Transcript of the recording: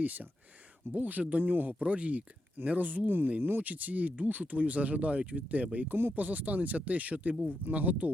Бог же до нього прорік: нерозумний, ночі цієї душу твою зажадають від тебе, і кому позостанеться те, що ти був наготовив?